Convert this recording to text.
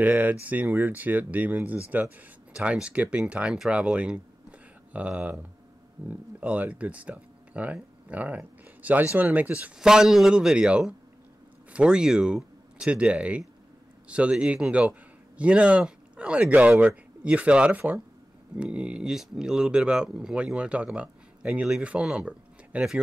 Head, seeing weird shit, demons and stuff, time skipping, time traveling, all that good stuff. All right? All right. So I just wanted to make this fun little video for you today so that you can go, you know, I'm going to go over. You fill out a form, you a little bit about what you want to talk about, and you leave your phone number. And if you're